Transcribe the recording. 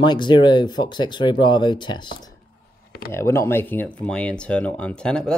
Mike 0 Fox X-Ray Bravo test. Yeah, we're not making it for my internal antenna, but